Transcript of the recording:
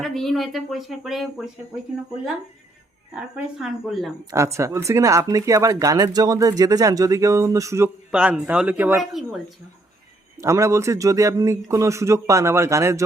দিন হয়তো পরিষ্কার করে পরিষ্কার পরিচ্ছন্ন করলাম, তারপরে স্নান করলাম। আচ্ছা, বলছি কিনা আপনি কি আবার গানের জগতে যেতে চান? যদি কেউ কোনো সুযোগ পান তাহলে কি আবার? তোমরা কি বলছো? আমরা বলছি যদি আপনি কোনো সুযোগ পান আবার গানের।